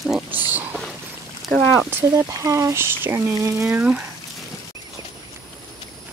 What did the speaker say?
Let's go out to the pasture now.